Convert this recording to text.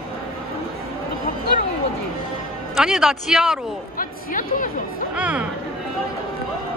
너 밖으로 온 거지? 아니, 나 지하로. 아, 지하 통해서 왔어? 응.